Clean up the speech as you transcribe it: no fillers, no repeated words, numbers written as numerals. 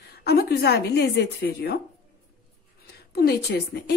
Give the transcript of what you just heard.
Ama güzel bir lezzet veriyor. Bunu da içerisine